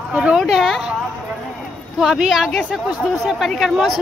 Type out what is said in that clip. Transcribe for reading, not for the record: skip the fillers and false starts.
Road है। तो अभी आगे से कुछ दूर से परिक्रमा।